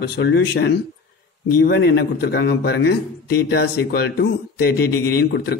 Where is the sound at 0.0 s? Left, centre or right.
Left.